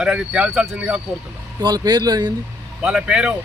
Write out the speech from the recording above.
మరి అది తేల్చాల్సిందిగా కోరుతున్నాం. వాళ్ళ పేర్లు ఏంది? వాళ్ళ పేరు.